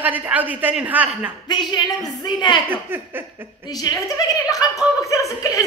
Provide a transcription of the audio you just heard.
غادي تعاودي ثاني نهار هنا. تيجي على مزيناتو، تيجي على دابا كاين على قمقومك راسك.